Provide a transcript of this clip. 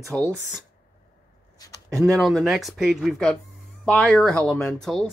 And then on the next page, we've got Fire Hellemental.